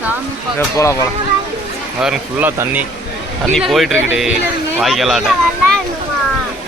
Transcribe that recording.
போகலாம் போகலாம். பாருங்க, ஃபுல்லாக தண்ணி தண்ணி போயிட்டுருக்குடி வாய்க்காலாட்ட.